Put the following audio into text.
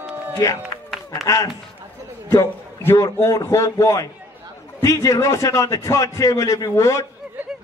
Yeah, and as your own homeboy, DJ Roshan on the turntable, everyone.